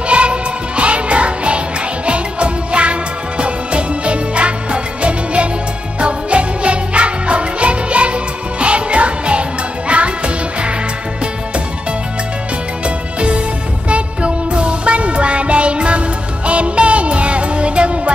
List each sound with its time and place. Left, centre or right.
0.1 s music: right
12.8 s music: right